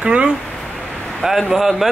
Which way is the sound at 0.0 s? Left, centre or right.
Right.